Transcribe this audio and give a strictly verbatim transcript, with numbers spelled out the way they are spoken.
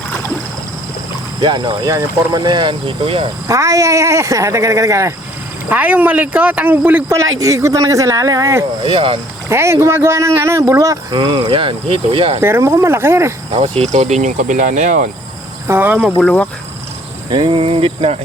Yan, oh. Yan, yung forma na yan. Hito yan. Ay, ay, ay. Teka, teka, teka. Ay, yung malikot. Ang bulig pala. Iikot na lang sa lalim eh. Oh, ayan. Eh, yung gumagawa ng ano, yung bulwak. Hmm, yan. Hito yan. Pero mukhang malaki rin. Tapos hito din yung kabila na yon. Oo, mabulwak. Yung gitna,